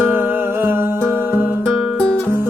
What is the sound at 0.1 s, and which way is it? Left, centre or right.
Music, right.